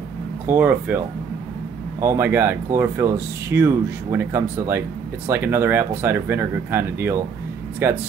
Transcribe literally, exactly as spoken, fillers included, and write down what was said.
Chlorophyll. Oh my God, chlorophyll is huge when it comes to like, it's like another apple cider vinegar kind of deal. It's got